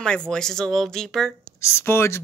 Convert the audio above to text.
My voice is a little deeper. SpongeBob.